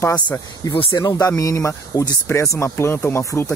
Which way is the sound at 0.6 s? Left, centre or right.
Left.